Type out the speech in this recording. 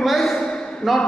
Implies not.